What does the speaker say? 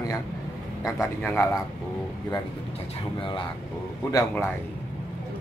Yang tadinya nggak laku, kira itu dicacar nggak laku, udah mulai.